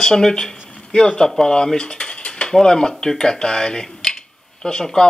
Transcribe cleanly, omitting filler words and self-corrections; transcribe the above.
Tässä on nyt iltapalaa, mistä molemmat tykätään. Eli tuossa on.